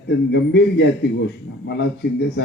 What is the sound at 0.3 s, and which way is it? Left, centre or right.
A man's voice, left.